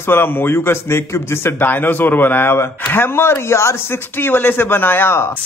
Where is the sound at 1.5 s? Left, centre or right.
Left.